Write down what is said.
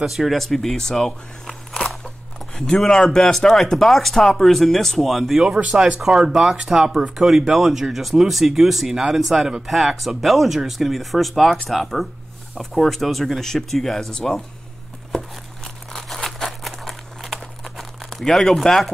Us here at SBB, so doing our best. All right, the box toppers in this one, the oversized card box topper of Cody Bellinger, just loosey-goosey, not inside of a pack. So Bellinger is going to be the first box topper. Of course, those are going to ship to you guys as well. We got to go back.